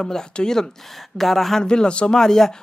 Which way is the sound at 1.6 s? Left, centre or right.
Left.